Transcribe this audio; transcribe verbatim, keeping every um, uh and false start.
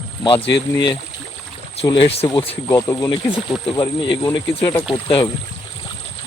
মা জেদ নিয়ে চলে এসছে, বলছে গত গুণে কিছু করতে পারিনি, এ গুণে কিছু একটা করতে হবে।